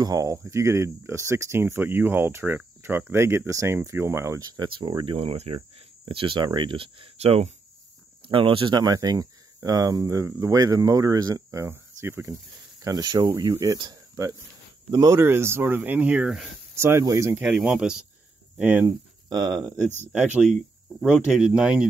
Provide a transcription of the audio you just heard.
U-Haul, if you get a 16-foot U-Haul truck, they get the same fuel mileage. That's what we're dealing with here. It's just outrageous. So, I don't know, it's just not my thing. The way the motor isn't, well, let's see if we can kind of show you it, but the motor is sort of in here sideways in cattywampus, and it's actually rotated 90